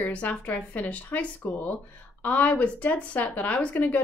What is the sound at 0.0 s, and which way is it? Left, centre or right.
A woman's voice, centre.